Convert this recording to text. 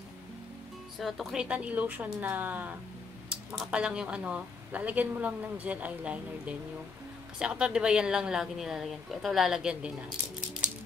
So, to create an illusion na makapal lang yung ano, lalagyan mo lang ng gel eyeliner din yung, kasi ako to, di ba, yan lang lagi nilalagyan ko. Ito, lalagyan din natin.